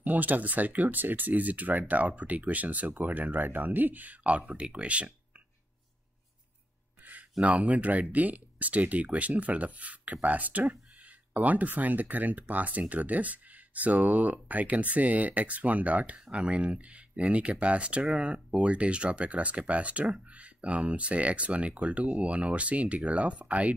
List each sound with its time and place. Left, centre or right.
0.0 s speech: right
7.0 s a sound: right
7.3 s speech: right